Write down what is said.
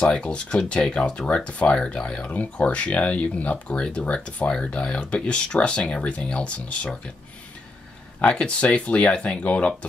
Cycles could take out the rectifier diode. And of course, yeah, you can upgrade the rectifier diode, but you're stressing everything else in the circuit. I could safely, I think, go up to